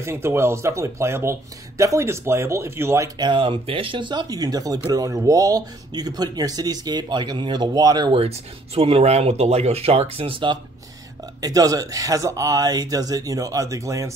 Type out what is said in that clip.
I think the whale is definitely playable, definitely displayable. If you like fish and stuff, you can definitely put it on your wall. You can put it in your cityscape, like near the water where it's swimming around with the Lego sharks and stuff. It does it has an eye, does it, you know, the glance.